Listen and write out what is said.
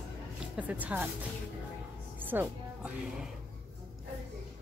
Because it's hot. So.